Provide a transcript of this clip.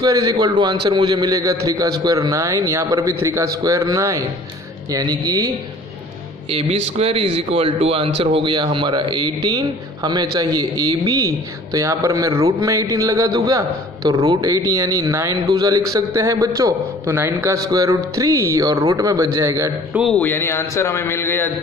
Square is equal to answer मुझे मिलेगा 3 का स्क्वायर 9, यहाँ पर भी 3 का स्क्वायर 9, यानी कि AB square is equal to answer हो गया हमारा 18। हमें चाहिए AB, तो यहाँ पर मैं रूट में 18 लगा दूंगा, तो रूट 18 यानी 9 2 लिख सकते हैं बच्चों, तो 9 का स्क्वायर रूट 3 और रूट में बच जाएगा 2, यानी आंसर हमें मिल गया।